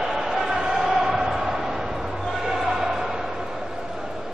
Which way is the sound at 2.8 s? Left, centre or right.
Centre.